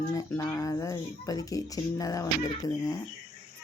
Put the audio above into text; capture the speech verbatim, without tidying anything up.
நான் அதான் இப்போதைக்கு சின்னதாக வந்திருக்குதுங்க.